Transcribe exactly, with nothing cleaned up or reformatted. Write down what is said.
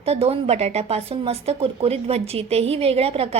तर दोन बटाट्यापासून मस्त कुरकुरीत भजी, तेही वेगळ्या प्रकार.